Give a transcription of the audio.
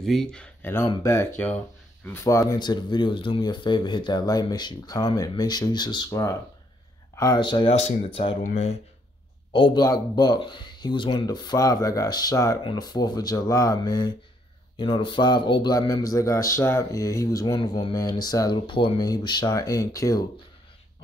And I'm back, y'all. And before I get into the videos, do me a favor, hit that like, make sure you comment, make sure you subscribe. Alright, y'all seen the title, man. O'Block Buck, he was one of the five that got shot on the 4th of July, man. You know, the five O'Block members that got shot, yeah, he was one of them, man. Inside the report, man, he was shot and killed.